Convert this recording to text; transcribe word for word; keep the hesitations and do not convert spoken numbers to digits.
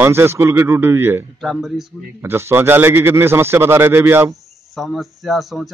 कौन से स्कूल की टूटी हुई है? प्राइमरी स्कूल की। अच्छा, शौचालय की कितनी समस्या बता रहे थे अभी आप? समस्या शौचालय।